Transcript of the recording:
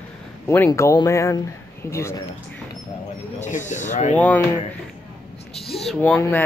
Winning goal, man. He just Kicked it right swung that.